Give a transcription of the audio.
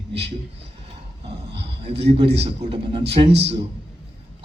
Issue. Everybody support. ಆಮೇಲೆ ನನ್ನ friends.